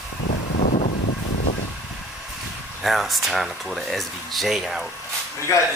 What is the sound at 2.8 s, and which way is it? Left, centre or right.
Speech, centre.